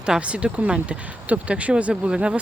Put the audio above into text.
Всі документи. Тобто, якщо ви забули на